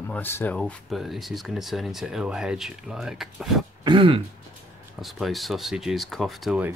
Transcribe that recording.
Myself, but this is going to turn into Elhaj, like I suppose sausages, kofta, whatever.